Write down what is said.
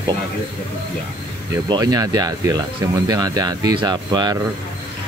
Akhirnya seperti biasa. Ya pokoknya hati-hati lah. Yang penting hati-hati, sabar.